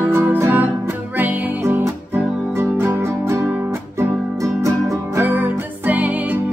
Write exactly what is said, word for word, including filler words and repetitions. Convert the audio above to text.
Of the rain. Heard the sing.